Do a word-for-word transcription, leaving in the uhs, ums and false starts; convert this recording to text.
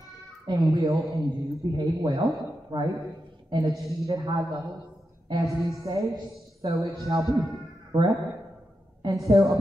And will and do behave well, right? And achieve at high levels. As we say, so it shall be, correct? And so.